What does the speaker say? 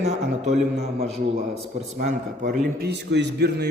Анатолівна Мажула, спортсменка паралімпійської збірної.